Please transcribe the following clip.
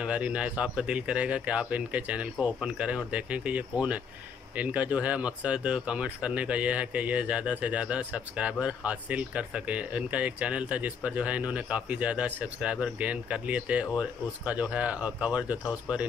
Very nice. आपका दिल करेगा कि आप इनके चैनल को ओपन करें और देखें कि ये कौन है। इनका जो है मकसद कमेंट्स करने का ये है कि ये ज़्यादा से ज़्यादा सब्सक्राइबर हासिल कर सकें। इनका एक चैनल था जिस पर जो है इन्होंने काफ़ी ज़्यादा सब्सक्राइबर गेन कर लिए थे और उसका जो है कवर जो था उस पर।